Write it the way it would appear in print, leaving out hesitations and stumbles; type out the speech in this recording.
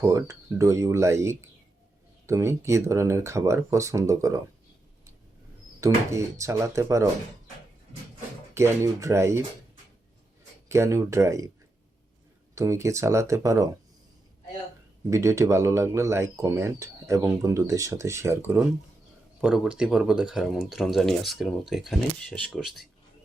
Food do you like? তুমি কী ধরনের খাবার পছন্দ করো? তুমি কি চালাতে পারো? Can you drive? Can you drive? তুমি কি চালাতে পারো? ভিডিওটি ভালো লাগলে লাইক, কমেন্ট এবং বন্ধুদের সাথে শেয়ার করুন। পরবর্তী পর্ব দেখার আমন্ত্রণ জানিয়ে আজকের মতো এখানেই শেষ করছি।